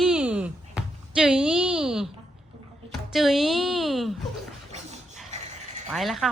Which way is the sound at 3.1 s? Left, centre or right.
Centre.